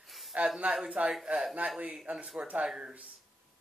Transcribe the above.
At nightly_tigers.